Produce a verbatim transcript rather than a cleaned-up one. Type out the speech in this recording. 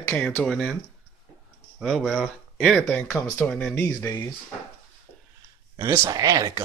Came to an end. Oh well, anything comes to an end these days. And it's an attic.